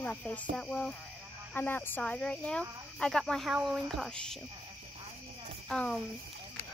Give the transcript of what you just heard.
My face that well. I'm outside right now. I got my Halloween costume.